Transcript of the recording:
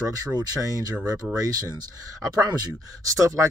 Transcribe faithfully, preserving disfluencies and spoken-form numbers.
Structural change and reparations. I promise you, stuff like